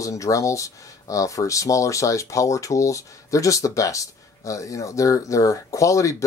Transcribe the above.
And Dremels for smaller size power tools. They're just the best. You know, they're quality.